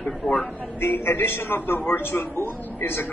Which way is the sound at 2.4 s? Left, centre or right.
Left.